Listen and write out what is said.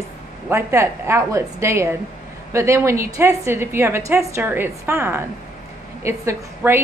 Like that outlet's dead. But then when you test it, if you have a tester, it's fine. It's the craziest.